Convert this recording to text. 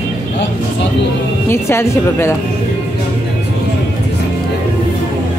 Neçədir ki bu belə?